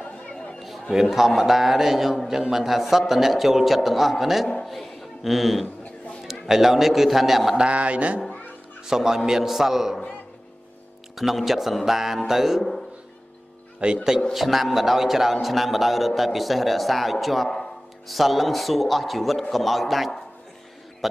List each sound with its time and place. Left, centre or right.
0.0 s chatter: left
0.6 s a man's voice: centre
7.7 s speech: right
8.8 s a man's voice: centre
11.1 s a man's voice: centre
13.8 s speech: right
14.3 s a man's voice: centre